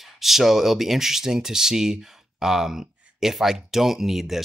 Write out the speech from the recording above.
So it'll be interesting to see if I don't need this.